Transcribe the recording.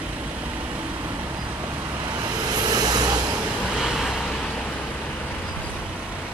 (no speech)